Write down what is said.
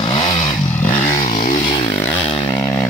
(no speech)